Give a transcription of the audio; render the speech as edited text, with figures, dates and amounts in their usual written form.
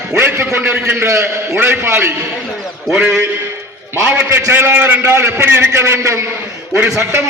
உழைத்துக் கொண்டிருக்கின்ற உழைப்பாளி. ஒரு மாவட்ட செயலாளர் என்றால் எப்படி இருக்க வேண்டும்? ஒரு சட்டம்.